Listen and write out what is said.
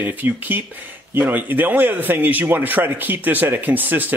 If you keep, you know, the only other thing is you want to try to keep this at a consistent